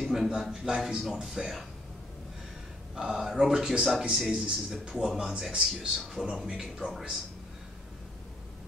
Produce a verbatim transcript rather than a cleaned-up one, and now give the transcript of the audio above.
Statement that life is not fair. Uh, Robert Kiyosaki says this is the poor man's excuse for not making progress.